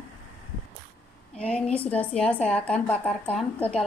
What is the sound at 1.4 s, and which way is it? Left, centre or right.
A woman's voice, centre.